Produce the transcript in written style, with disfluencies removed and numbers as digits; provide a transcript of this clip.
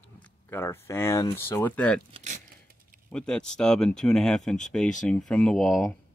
Got our fan. So with that stub and 2.5 inch spacing from the wall,